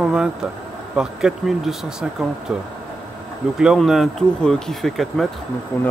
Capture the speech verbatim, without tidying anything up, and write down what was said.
vingt par quatre mille deux cent cinquante. Donc là on a un tour qui fait quatre mètres, donc on a